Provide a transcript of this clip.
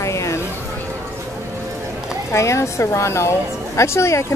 Cayenne. Cayenne or Serrano. Actually, I can.